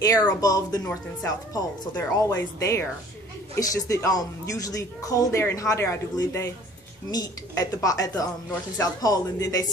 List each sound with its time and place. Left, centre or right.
0.3 s speech: left
7.1 s speech: left